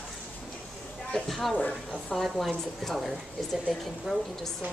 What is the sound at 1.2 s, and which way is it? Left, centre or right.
Speech, centre.